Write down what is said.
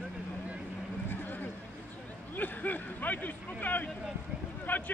Wojtuś, spokojnie! Chodźcie!